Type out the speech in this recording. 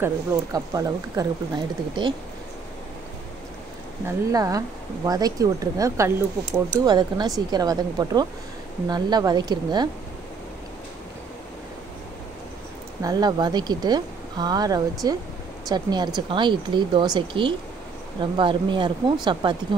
கருவேப்பிலை ஒரு கப் அளவுக்கு கருவேப்பிலை நான் எடுத்துக்கிட்டேன். நல்லா வதக்கி விட்டுருங்க. கல் உப்பு போட்டு வதக்குனா சீக்கிரம் வதங்கப்பட்டுரும். நல்லா வதக்கிடுங்க. நல்லா வதக்கிட்டு ஆற வச்சு சட்னி அரைச்சிக்கலாம். இட்லி தோசைக்கு ரொம்ப அருமையாக இருக்கும். சப்பாத்திக்கும்.